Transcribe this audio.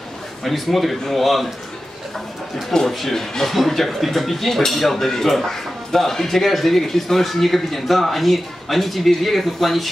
Они смотрят, ну а ты кто вообще? Насколько у тебя ты компетентен? Потерял доверие. Да, ты теряешь доверие, ты становишься некомпетентен. Да, они тебе верят, но в плане.